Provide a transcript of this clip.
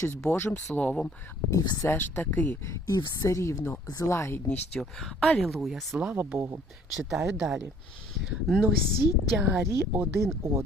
Божим Словом, і все ж таки, і все рівно з лагідністю. Алілуя, слава Богу! Читаю далі. Носіть тягарі один одному.